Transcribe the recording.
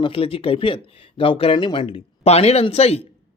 नसल्याची कैफियत गावकऱ्यांनी मांडली. पाणी टंचाई.